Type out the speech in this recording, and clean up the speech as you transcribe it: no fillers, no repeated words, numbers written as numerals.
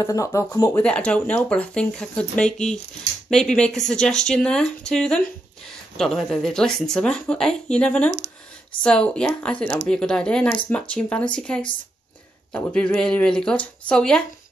Whether or not they'll come up with it, I don't know, but I think I could maybe make a suggestion there to them. I don't know whether they'd listen to me, but hey, you never know. So yeah, I think that would be a good idea. Nice matching vanity case. That would be really, really good. So yeah.